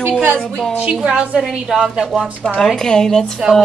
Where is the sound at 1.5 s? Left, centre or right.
Centre.